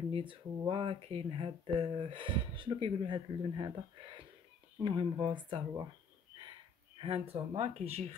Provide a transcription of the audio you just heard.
نيت هو كاين هاد، شنو كيقولوا هاد اللون هذا، المهم rose حتى هو. ها نتوما كيجي.